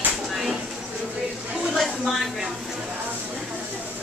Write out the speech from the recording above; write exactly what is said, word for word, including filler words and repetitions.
Who would like the monogram?